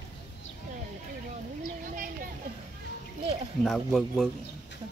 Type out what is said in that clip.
ដើរវឹកវឹក។